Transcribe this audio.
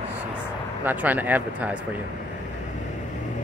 Jeez, I'm not trying to advertise for you.